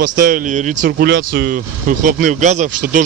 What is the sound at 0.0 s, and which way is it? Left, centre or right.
Speech, right.